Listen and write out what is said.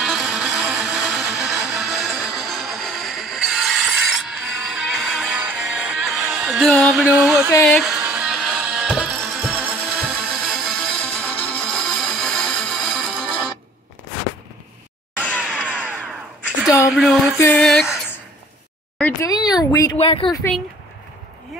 The domino effect. The domino effect. Are you doing your weed whacker thing?